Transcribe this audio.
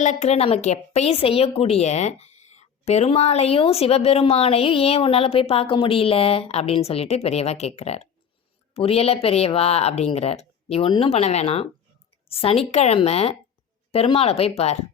இருக்கிற நமக்கு எப்பயும் செய்யக்கூடிய பெருமாளையும் சிவபெருமானையும் ஏன் உன்னால் போய் பார்க்க முடியல அப்படின்னு சொல்லிட்டு பெரியவா கேட்குறார். புரியலை பெரியவா அப்படிங்கிறார். நீ ஒன்றும் பண்ண வேணாம், சனிக்கிழமை பெருமாளை போய் பார்.